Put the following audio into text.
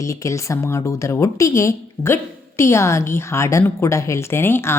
ಕೆಲಸ ಮಾಡುವುದರ ಒಟ್ಟಿಗೆ ಗಟ್ಟಿಯಾಗಿ ಹಾಡನ್ನು ಕೂಡ ಹೇಳ್ತೇನೆ. ಆ.